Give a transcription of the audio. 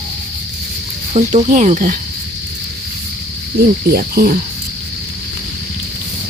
ฝนตกแห้งค่ะ ดินเปียกแห้ง